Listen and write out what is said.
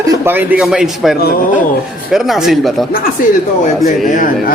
Baka hindi ka ma-inspire na. Oo. Pero naka-sale ba to? Naka-sale to, Kuya Glenn. Ayan.